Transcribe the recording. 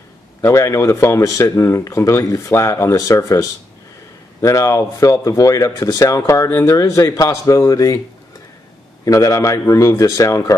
That way I know the foam is sitting completely flat on the surface. Then I'll fill up the void up to the sound card, and there is a possibility, you know, that I might remove this sound card.